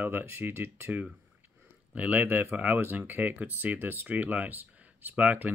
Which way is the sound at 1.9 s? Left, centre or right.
Right.